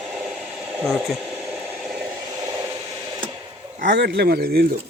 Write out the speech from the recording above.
Okay. ఆగట్లే మరి దీంతో.